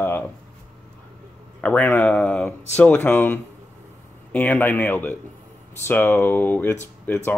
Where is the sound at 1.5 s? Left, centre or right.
Centre.